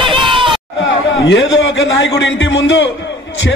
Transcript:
ఏదో ఒక నాయకుడి ఇంటి ముందు.